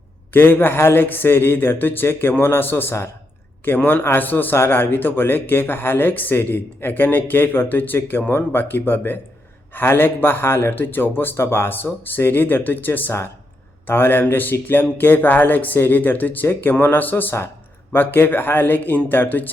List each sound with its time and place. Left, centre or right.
0.3 s a man's voice: left